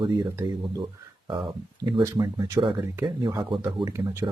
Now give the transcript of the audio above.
ಅವಧಿ ಇರುತ್ತೆ ಈ ಒಂದು ಇನ್ವೆಸ್ಟ್ಮೆಂಟ್ ಮೆಚೂರ್ ಆಗೋದಕ್ಕೆ, ನೀವು ಹಾಕುವಂಥ ಹೂಡಿಕೆ ಮೆಚೂರ್.